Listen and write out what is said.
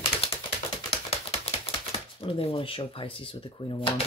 What do they want to show Pisces with the Queen of Wands?